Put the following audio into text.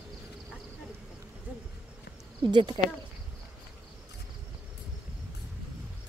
విద్యుత్ కాడి.